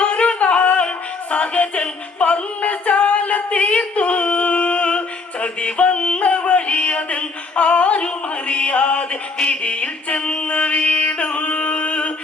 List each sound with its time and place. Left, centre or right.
0.0 s a sound: left
0.5 s music: left
10.4 s mantra: left
11.4 s singing: left